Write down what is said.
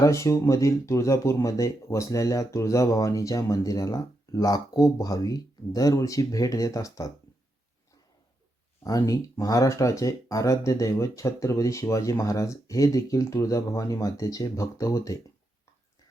धाराशिवमधील तुळजापूरमध्ये वसलेल्या तुळजाभवानीच्या मंदिराला लाखो भाविक दरवर्षी भेट देत असतात आणि महाराष्ट्राचे आराध्य दैवत छत्रपती शिवाजी महाराज हे देखील तुळजाभवानी मातेचे भक्त होते.